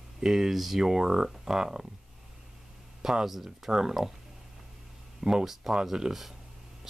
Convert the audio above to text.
is your positive terminal, most positive.